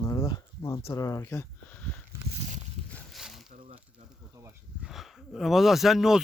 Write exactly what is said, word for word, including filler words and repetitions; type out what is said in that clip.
Bunlar da mantar ararken. Mantarı bıraktık artık ota başladık. Ramazan sen ne?